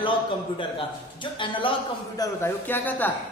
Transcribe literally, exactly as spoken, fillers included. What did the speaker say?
Analogue computer का। जो analogue computer होता है वो क्या कहता है?